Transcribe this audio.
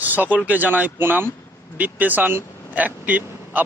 সকলকে জানাই প্রণাম। Depression active.